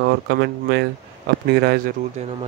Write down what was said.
और कमेंट में अपनी राय ज़रूर देना।